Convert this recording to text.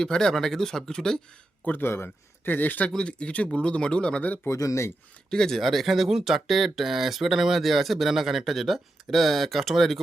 আপনারা কিন্তু সব কিছুটাই করতে পারবেন, ঠিক আছে। এক্সট্রা কোনো কিছু ব্লুটুথ মডিউল আপনাদের প্রয়োজন নেই, ঠিক আছে। আর এখানে দেখুন চারটে স্পিকার টার্মিনাল দেওয়া আছে, বেনানা কানেক্টর যেটা, এটা কাস্টমারের।